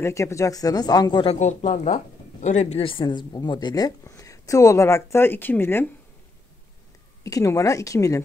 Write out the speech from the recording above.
Yelek yapacaksanız Angora Gold'larla örebilirsiniz bu modeli. Tığ olarak da 2 milim, 2 numara 2 milim.